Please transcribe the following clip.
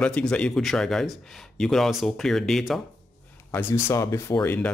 Other things that you could try, guys, you could also clear data, as you saw before in that.